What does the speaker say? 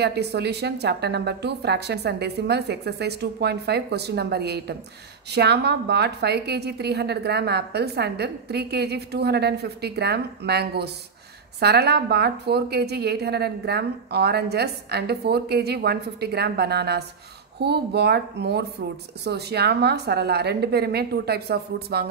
NCERT solution, chapter number 2, fractions and decimals, exercise 2.5, question number 8. Shyama bought 5 kg 300 gram apples and 3 kg 250 gram mangoes. Sarala bought 4 kg 800 gram oranges and 4 kg 150 gram bananas. Who bought more fruits? So Shyama, Sarala ரெண்டு பேருமே two types of fruits.